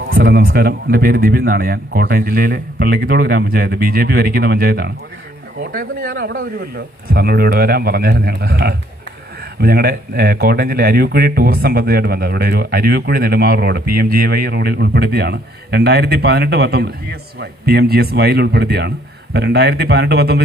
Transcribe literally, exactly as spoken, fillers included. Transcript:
സാറേ നമസ്കാരം. എന്റെ പേര് ദിപിൻ എന്നാണ്. ഞാൻ കോട്ടയം ജില്ലയിലെ പള്ളിക്കത്തോട് ഗ്രാമപഞ്ചായത്ത്, B J P ഭരിക്കുന്ന പഞ്ചായത്താണ്. കോട്ടയത്തിന് ഞാൻ അവിടെ വരുമല്ലോ. സാറിനോട് ഇവിടെ വരാൻ പറഞ്ഞായിരുന്നു ഞങ്ങൾ. അപ്പോൾ ഞങ്ങളുടെ ഏഹ്, കോട്ടയം ജില്ല അരുവിക്കുഴി ടൂറിസം പദ്ധതിയായിട്ട് ബന്ധം ഇവിടെ ഒരു Aruvikkuzhi നെടുമാർ road P M G Y റോഡിൽ ഉൾപ്പെടുത്തിയാണ്. രണ്ടായിരത്തി പതിനെട്ട് പത്തൊമ്പത് P M G S വൈയിൽ ഉൾപ്പെടുത്തിയാണ്. അപ്പോൾ രണ്ടായിരത്തി പതിനെട്ട് പത്തൊമ്പത്.